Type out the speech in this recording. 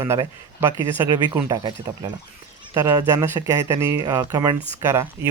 ठेवणार आहे, बाकीचे सगळे विकून टाकायचे आहेत आपल्याला. तर ज्यांना शक्य आहे त्यांनी कमेंट्स करा.